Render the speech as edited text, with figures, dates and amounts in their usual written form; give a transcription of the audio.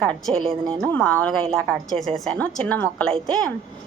Cut చేయలేదు నేను, మామూలుగా ఇలా కట్ చేసేసాను. చిన్న ముక్కలు అయితే.